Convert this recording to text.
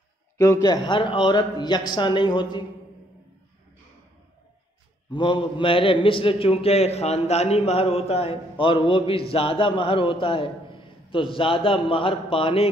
क्योंकि हर औरत यकसा नहीं होती। महर मिस्ल चूँकि ख़ानदानी महर होता है और वो भी ज़्यादा महर होता है, तो ज़्यादा महर पाने।